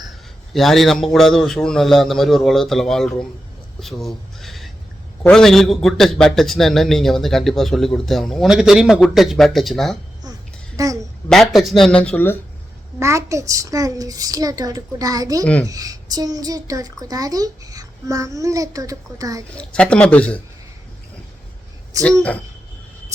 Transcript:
யாரையும் நம்பக்கூடாத ஒரு சூழ்நிலை, அந்த மாதிரி ஒரு உலகத்தில் வாழ்கிறோம். ஸோ குழந்தைங்களுக்கு good touch bad டச்னா என்னன்னு நீங்கள் வந்து கண்டிப்பாக சொல்லி கொடுத்தே ஆகணும். உனக்கு தெரியுமா good touch bad டச்னா? Ton. Bad டச்னா என்னன்னு சொல்லு. பேட் டச்னா லிப்ஸில் தொடக்கூடாது, சிஞ்சு தொடக்கூடாது, மம்மில் தொடக்கூடாது. சத்தமாக பேசு.